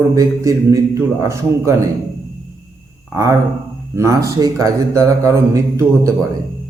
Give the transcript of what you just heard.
ব্যক্তির মৃত্যুর আশঙ্কা নেই, আর না সেই কাজের দ্বারা কারো মৃত্যু হতে পারে।